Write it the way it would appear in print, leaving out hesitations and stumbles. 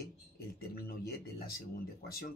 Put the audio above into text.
El término y de la segunda ecuación.